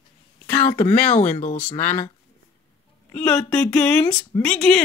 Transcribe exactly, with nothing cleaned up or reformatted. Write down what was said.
Count the melon, little Nana. Let the games begin.